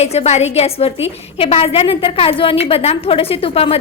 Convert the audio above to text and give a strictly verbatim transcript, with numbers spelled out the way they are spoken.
बारीक गॅसवरती. हे भाजल्यानंतर काजू आणि बदाम थोडेसे तुपामध्ये.